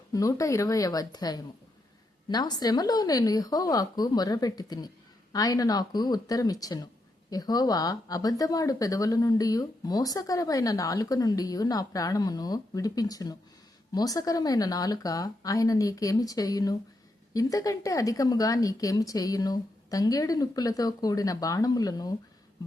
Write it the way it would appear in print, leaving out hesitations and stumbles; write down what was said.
120వ అధ్యాయము. నా శ్రమలో నేను యెహోవాకు మొర్రపెట్టి తిని, ఆయన నాకు ఉత్తరమిచ్చెను. యెహోవా అబద్ధమాడు పెదవుల నుండి మోసకరమైన నాలుక నుండి నా ప్రాణమును విడిపించును. మోసకరమైన నాలుక ఆయన నీకేమి చేయును? ఇంతకంటే అధికముగా నీకేమి చేయును? తంగేడు నిప్పులతో కూడిన బాణములను.